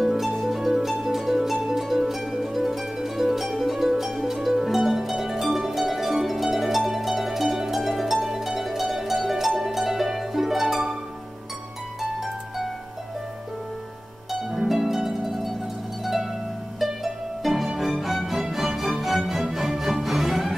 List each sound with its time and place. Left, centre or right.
0.0 s music: centre
0.4 s harp: centre
9.6 s music: centre
12.0 s harp: centre
14.7 s harp: centre
16.8 s music: centre